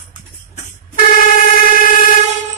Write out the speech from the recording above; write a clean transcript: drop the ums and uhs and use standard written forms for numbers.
(no speech)